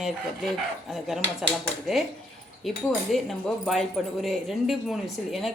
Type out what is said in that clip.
இருக்குது. அப்படியே அந்த கரம் மசாலா போட்டது. இப்போ வந்து நம்ம பாயில் பண்ணி ஒரு 2-3 விசில், ஏன்னா.